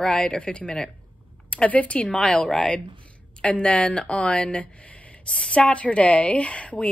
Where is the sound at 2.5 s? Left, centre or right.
Left.